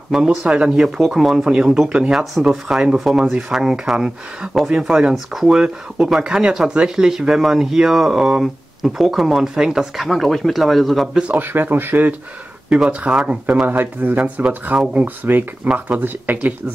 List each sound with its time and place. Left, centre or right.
0.1 s speech: centre
11.1 s speech: centre
11.4 s speech: right
12.6 s speech: centre